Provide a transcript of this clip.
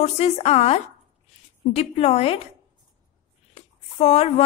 Resources are deployed for